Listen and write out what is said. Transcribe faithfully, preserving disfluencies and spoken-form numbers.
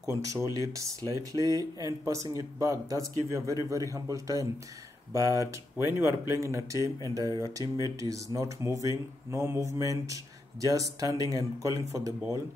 control it slightly and passing it back. That's give you a very, very humble time. But when you are playing in a team and uh, your teammate is not moving, no movement, just standing and calling for the ball.